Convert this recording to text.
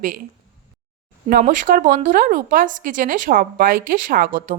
নমস্কার বন্ধুরা, রূপাস কিচেনে সবাইকে স্বাগত।